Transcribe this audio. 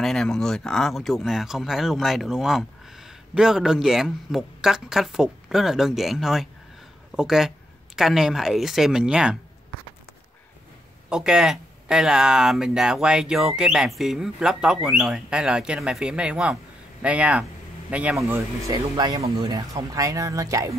Đây nè mọi người, đó, con chuột nè, không thấy nó lung lay được đúng không? Rất là đơn giản, một cách khắc phục rất là đơn giản thôi. Ok, các anh em hãy xem mình nha. Ok, đây là mình đã quay vô cái bàn phím laptop của mình rồi. Đây là trên bàn phím đây đúng không? Đây nha mọi người, mình sẽ lung lay nha mọi người nè, không thấy nó chạy.